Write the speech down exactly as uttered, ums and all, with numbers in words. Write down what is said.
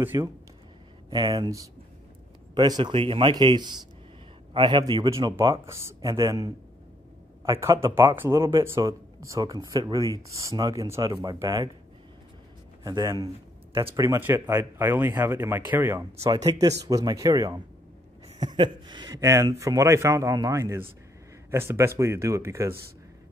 With you. And basically, in my case, I have the original box, and then I cut the box a little bit so it, so it can fit really snug inside of my bag. And then that's pretty much it. I, I only have it in my carry-on. So I take this with my carry-on. And from what I found online is that's the best way to do it, because